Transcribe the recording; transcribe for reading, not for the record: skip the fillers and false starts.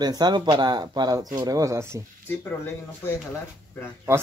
Pensarlo para sobre vos, así. Sí, pero Levi no puede jalar. Espera. O